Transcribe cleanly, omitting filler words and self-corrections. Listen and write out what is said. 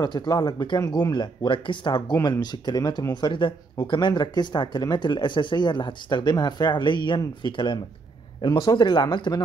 تطلع لك بكام جملة، وركزت على الجمل مش الكلمات المنفردة، وكمان ركزت على الكلمات الأساسية اللي هتستخدمها فعليا في كلامك. المصادر اللي عملت منها.